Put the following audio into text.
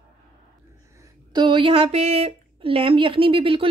तो यहाँ पे लैम्ब यखनी भी बिल्कुल